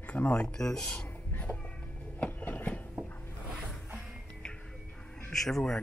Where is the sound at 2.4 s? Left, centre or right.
Left.